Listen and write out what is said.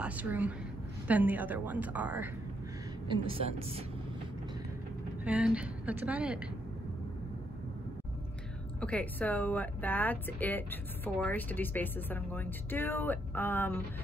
Classroom than the other ones are, in the sense. And that's about it. Okay, so that's it for study spaces that I'm going to do.